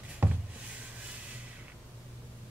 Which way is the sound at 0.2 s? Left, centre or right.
Right.